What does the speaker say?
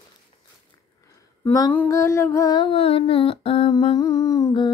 मंगल भवन अमंगल.